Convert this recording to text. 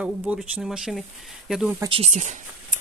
Уборочной машины, я думаю, почистить.